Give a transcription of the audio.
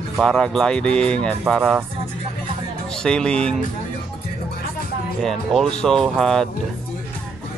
Paragliding and para sailing, and also had.